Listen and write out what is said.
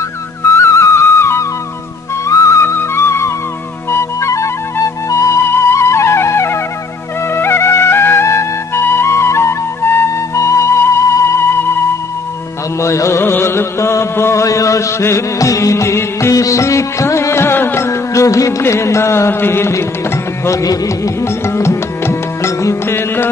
আমায় অল্প বয়সে পিরিতি শিখাইয়া রহিতে না দিলি ঘরে, রহিতে না।